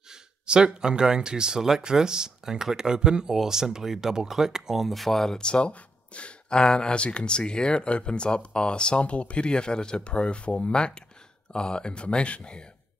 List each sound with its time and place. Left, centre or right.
0.1 s speech: right; by 5.4 s centre
5.4 s speech: left